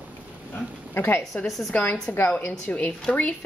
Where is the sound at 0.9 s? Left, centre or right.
Left.